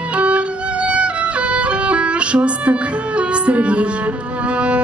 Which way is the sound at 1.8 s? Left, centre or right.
Right.